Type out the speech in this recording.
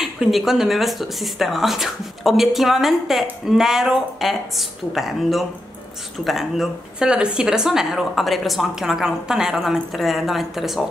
Quindi quando mi vesto sistemato. Obiettivamente nero è stupendo, stupendo. Se l'avessi preso nero avrei preso anche una canotta nera da mettere sotto.